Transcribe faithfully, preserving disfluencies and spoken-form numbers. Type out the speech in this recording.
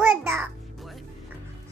What?